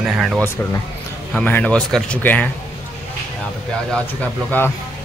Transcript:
Hand wash करना, हम hand wash कर चुके हैं। यहाँ पे प्याज आ चुका है आप लोग का।